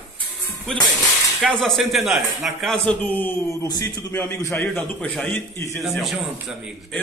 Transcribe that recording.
Muito bem, Casa Centenária, na casa do sítio do meu amigo Jair, da dupla Jair e Gesiel. Tamo juntos, amigos.